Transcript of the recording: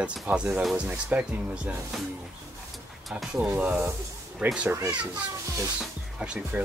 That's a positive I wasn't expecting, was that the actual brake surface is actually fairly